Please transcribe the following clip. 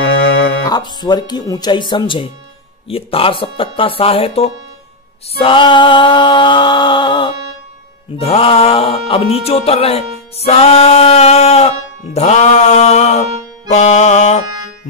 आप स्वर की ऊंचाई समझें। ये तार सप्तक का सा है तो सा धा, अब नीचे उतर रहे हैं, सा धा पा।